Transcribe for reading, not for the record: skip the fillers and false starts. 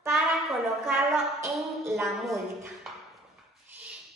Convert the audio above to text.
Para colocarlo en la multa.